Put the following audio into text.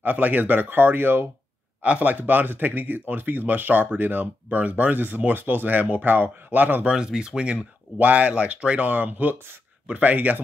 I feel like he has better cardio. I feel like, to be honest, the technique on his feet is much sharper than Burns. Burns is more explosive and have more power. A lot of times Burns be swinging wide, like straight arm hooks. But the fact he got so